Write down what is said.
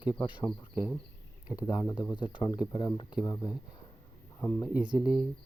Keeper সম্পর্কে একটি ধারণা দেবো যে টনকিপারে আমরা কীভাবে ইজিলি।